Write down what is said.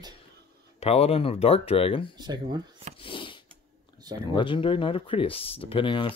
Paladin of Dark Dragon. Second one. And Legendary Knight of Critias. Depending on if